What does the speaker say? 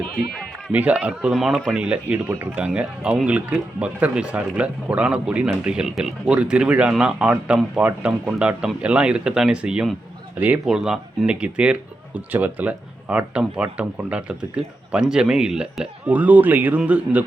மிக அற்புதமான பணியில் ஈடுபட்டிருக்காங்க. அவங்களுக்கு பக்தர்கள் சார்பில் கொடான கோடி நன்றிகள். ஒரு திருவிழான்னா ஆட்டம் பாட்டம் கொண்டாட்டம் எல்லாம் இருக்கத்தானே செய்யும். அதே போல் தான் இன்னைக்கு தேர் உற்சவத்தில் ஆட்டம் பாட்டம் கொண்டாட்டத்துக்கு பஞ்சமே இல்லை. உள்ளூரில் இருந்து இந்த